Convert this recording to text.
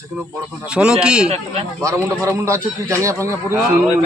সোনু কি? বারো মুন্ডা ফারো মুন্ডা আছে কি জাঙ্গিয়া ফাঙ্গিয়া পড়িবা?